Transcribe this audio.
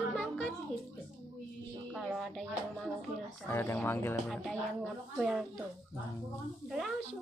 Mangkat gitu. Kalau ada yang manggil, Ada yang manggil ya, Bu. Ada yang ngebel tuh. Langsung.